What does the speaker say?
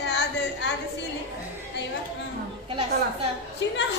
هذا سيلي. أيوه. خلاص. شنو؟